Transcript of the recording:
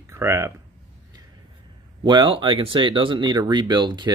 Crap. Well, I can say it doesn't need a rebuild kit.